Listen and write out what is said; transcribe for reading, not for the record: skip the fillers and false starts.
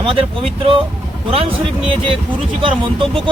আমাদের পবিত্র কোরআন শরীফ নিয়ে যে কুরুচিকর মন্তব্য।